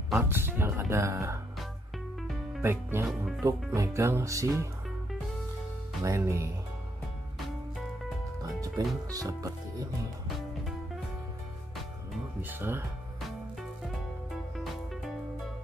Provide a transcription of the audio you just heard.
Parts yang ada pegnya untuk megang si Lenny. Tancepin seperti ini, lalu bisa.